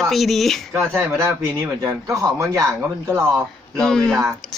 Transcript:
ปีนี้ ก็ใช่มาได้ปีนี้เหมือนกัน ก็ของบางอย่างก็มันก็รอเวลา